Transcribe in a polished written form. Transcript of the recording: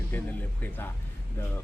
တဲနလဲၤဖှဲးသး ဒီး